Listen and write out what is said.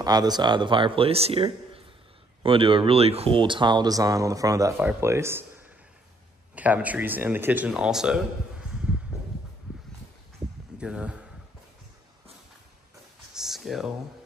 Either side of the fireplace here. We're gonna do a really cool tile design on the front of that fireplace. Cabinetries in the kitchen also. Get a scale.